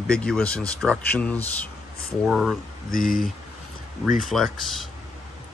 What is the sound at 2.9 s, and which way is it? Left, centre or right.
Speech, left.